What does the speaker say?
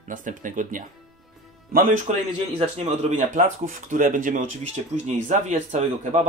następnego dnia. Mamy już kolejny dzień i zaczniemy od robienia placków, w które będziemy oczywiście później zawijać całego kebaba.